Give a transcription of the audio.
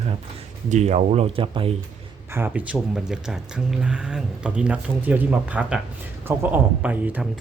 ครับเดี๋ยวเราจะไปพาไปชมบรรยากาศข้างล่าง ตอนนี้นักท่องเที่ยวที่มาพักอ่ะเขาก็ออกไปทำ